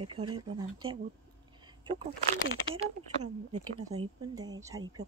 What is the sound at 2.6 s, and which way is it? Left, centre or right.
Speech, left.